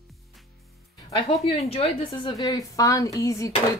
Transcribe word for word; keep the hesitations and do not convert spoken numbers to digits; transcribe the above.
I hope you enjoyed. This is a very fun, easy, quick